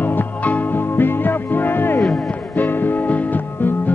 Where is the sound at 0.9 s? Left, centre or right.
Left.